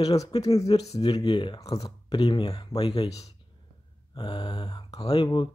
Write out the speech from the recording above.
Жазып кетіңіздер, сіздерге қызық премия Байгайс қалай болды?